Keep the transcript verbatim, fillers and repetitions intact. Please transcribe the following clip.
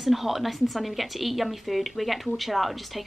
Nice and hot, nice and sunny. We get to eat yummy food. We get to all chill out and just take